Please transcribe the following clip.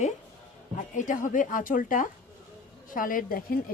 আর এটা হবে আঁচলটা শালের, দেখেন।